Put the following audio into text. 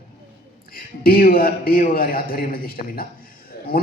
DO గారి ఆధ్వర్యంలో చేసిన నిన్న.